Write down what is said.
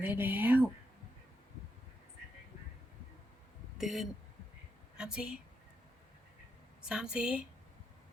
ได้แล้ว ตื่น สามสี่ สามสี่